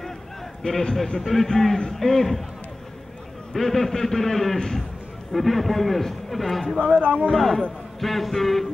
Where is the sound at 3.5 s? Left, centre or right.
Centre.